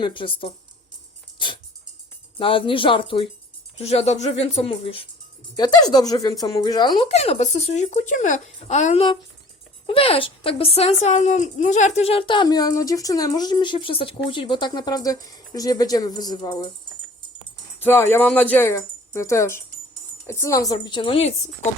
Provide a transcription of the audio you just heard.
Przez to. Nawet nie żartuj. Przecież ja dobrze wiem, co mówisz. Ja też dobrze wiem, co mówisz, ale no okej, no bez sensu się kłócimy, ale no wiesz, tak bez sensu, ale no żarty żartami, ale no dziewczyny, możemy się przestać kłócić, bo tak naprawdę już nie będziemy wyzywały. Tak, ja mam nadzieję. Ja też. I co nam zrobicie? No nic.